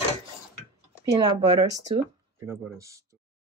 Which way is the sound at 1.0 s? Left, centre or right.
Centre.